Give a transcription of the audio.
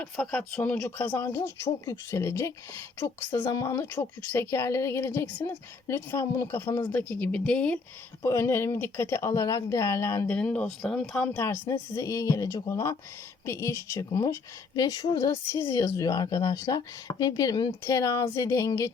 Fakat sonucu kazancınız çok yükselecek. Çok kısa zamanda çok yüksek yerlere geleceksiniz. Lütfen bunu kafanızdaki gibi değil. Bu önerimi dikkate alarak değerlendirin dostlarım. Tam tersine size iyi gelecek olan bir iş çıkmış. Ve şurada siz yazıyor arkadaşlar. Ve bir terazi denge.